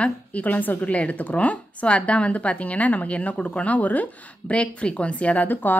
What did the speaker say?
Equivalent சர்க்யூட்டில் எடுத்துக்கிறோம். So அதான் வந்து பார்த்திங்கன்னா நமக்கு என்ன கொடுக்கணும், ஒரு பிரேக் ஃப்ரீக்வன்சி, அதாவது.